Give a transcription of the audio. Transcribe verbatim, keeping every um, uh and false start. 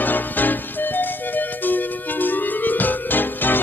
(no speech)